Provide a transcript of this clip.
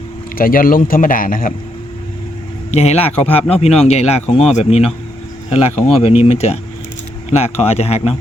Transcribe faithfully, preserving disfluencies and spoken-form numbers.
ก็ย่อนลงธรรมดานะครับ อย่าให้รากเขาพับเนาะพี่น้องอย่าให้รากเขางอแบบนี้เนาะถ้ารากเขางอแบบนี้มันจะ รากเขาอาจจะหักเนาะ